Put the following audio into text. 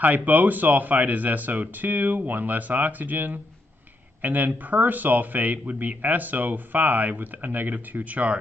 Hyposulfite is SO2, one less oxygen. And then persulfate would be SO5 with a negative 2 charge.